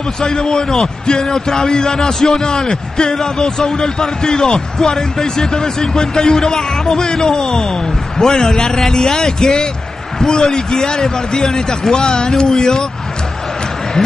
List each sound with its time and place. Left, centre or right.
0.2 s a man's voice: left